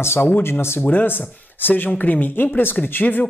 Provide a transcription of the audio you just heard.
Saúde, na segurança, seja um crime imprescritível.